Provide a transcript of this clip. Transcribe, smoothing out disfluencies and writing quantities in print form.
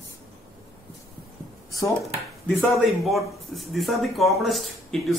So these are the commonest induced.